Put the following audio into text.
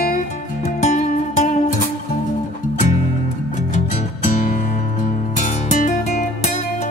(no speech)